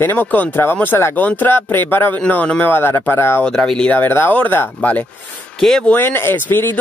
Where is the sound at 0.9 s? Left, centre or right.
Left.